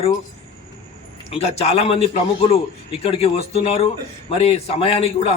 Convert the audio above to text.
ఇంకా చాలామంది ప్రముఖులు ఇక్కడికి వస్తున్నారు. మరి సమయానికి కూడా.